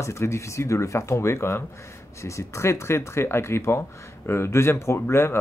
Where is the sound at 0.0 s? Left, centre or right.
Left.